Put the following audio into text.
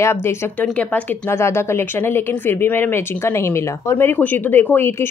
आप देख सकते हो उनके पास कितना ज्यादा कलेक्शन है, लेकिन फिर भी मेरे मैचिंग का नहीं मिला। और मेरी खुशी तो देखो, ईद की।